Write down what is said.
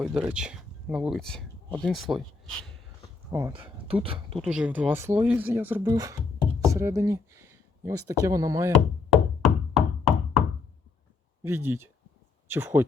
До речі, на вулиці. Один слой. От. Тут уже в два слої я зробив всередині. І ось таке воно має. Війдіть. Чи входьте.